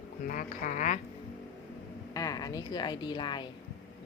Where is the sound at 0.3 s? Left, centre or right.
Left.